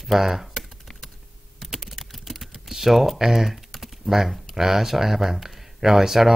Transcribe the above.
Và số A bằng đó, số A bằng. Rồi sau đó.